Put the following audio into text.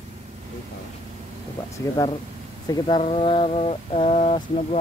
Coba sekitar 90.